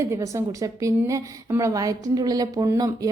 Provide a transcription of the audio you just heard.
ദിവസം കുടിച്ചാൽ പിന്നെ നമ്മളെ വയറ്റിൻ്റെ ഉള്ളിലെ പുണ്ണും.